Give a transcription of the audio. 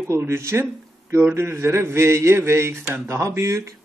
Olduğu için gördüğünüz üzere Vy Vx'ten daha büyük.